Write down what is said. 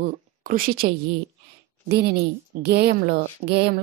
కృషి చెయ్యి. దీనిని గేయంలో.